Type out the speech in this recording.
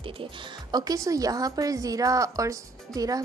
थे। ओके, सो यहाँ पर ज़ीरा।